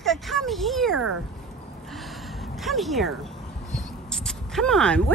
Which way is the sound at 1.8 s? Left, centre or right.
Centre.